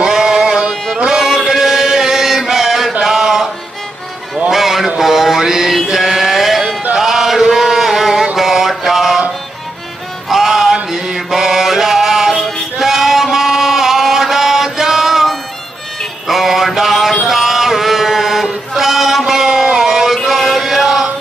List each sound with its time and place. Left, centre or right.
0.0 s music: centre
0.9 s chant: centre
3.0 s mantra: centre
4.5 s a sound: centre
5.9 s chant: centre
8.4 s mantra: centre
10.2 s mantra: centre
17.3 s chant: centre